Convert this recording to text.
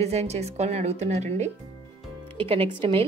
Design చేసుకోవాలని అడుగుతున్నారండి. ఇక నెక్స్ట్ మెయిల్.